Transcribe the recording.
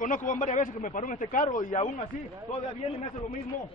Conozco varias veces que me paró en este carro y aún así todavía viene y me hace lo mismo.